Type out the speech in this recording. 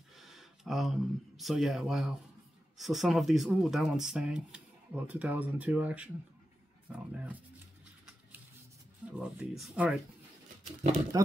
So yeah, wow. So some of these, ooh, that one's staying. Well, 2002 action. Oh man, I love these. All right. That's